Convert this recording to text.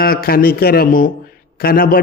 కనికరము.